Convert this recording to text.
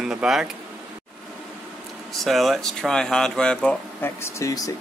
In the bag. So let's try HardwareBot X264.